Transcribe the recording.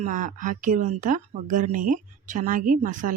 ಹಾಕಿರುವಂಥ ಒಗ್ಗರಣೆಗೆ ಚೆನ್ನಾಗಿ ಮಸಾಲೆ.